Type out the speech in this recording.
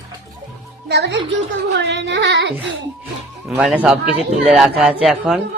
তারপরে জুতো ভরে না আছে। মানে সবকিছু তুলে রাখা আছে এখন।